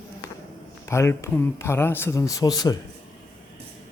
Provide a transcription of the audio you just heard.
발품 팔아 쓰던 소설.